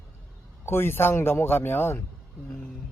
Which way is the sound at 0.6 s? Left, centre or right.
Left.